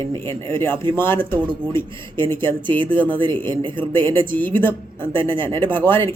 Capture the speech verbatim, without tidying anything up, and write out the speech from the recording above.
ഒരു അഭിമാനത്തോടു കൂടി എനിക്കത് ചെയ്തു തന്നതിൽ എന്റെ ഹൃദയ എന്റെ ജീവിതം തന്നെ ഞാൻ എന്റെ ഭഗവാൻ എനിക്ക്.